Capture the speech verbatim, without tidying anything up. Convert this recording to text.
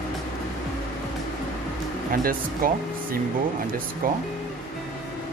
Underscore symbol underscore.